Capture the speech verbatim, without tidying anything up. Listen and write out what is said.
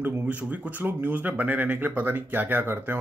Movie शूवी। कुछ लोग news में बने रहने के लिए पता नहीं क्या क्या करते हैं।